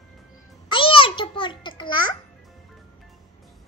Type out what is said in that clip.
ஐயாட்டு போட்டுக்கலாம்.